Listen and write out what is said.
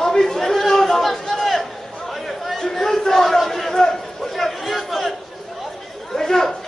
Abi çıkın sağdan. Çıkın sağdan çıkın. Recep.